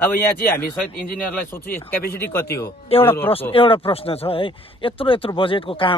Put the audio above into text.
अब यहाँ चाहिँ हामी सायद इन्जिनियरलाई सोध्छु, क्यापेसिटी कति हो? एउटा प्रश्न छ है, यत्रो यत्रो बजेटको काम।